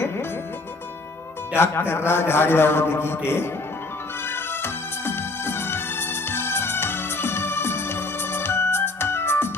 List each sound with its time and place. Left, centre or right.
1.5 s a man's voice: left
4.3 s music: left